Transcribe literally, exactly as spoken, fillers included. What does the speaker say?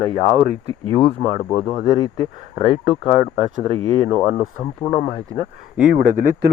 ಯಾವ ರೀತಿ ಯೂಸ್ ಮಾಡ್ಬೋದು, ಅದೇ ರೀತಿ right to card match ಅಂದರೆ ಏನು ಅನ್ನೋ ಸಂಪೂರ್ಣ ಮಾಹಿತಿನ ಈ ವಿಡಿಯೋದಲ್ಲಿ.